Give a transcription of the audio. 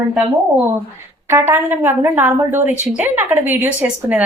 అంటాము, కటాంజనం కాకుండా normal door ఇచ్చింటే నేను అక్కడ వీడియోస్ చేసుకునేదాన్ని.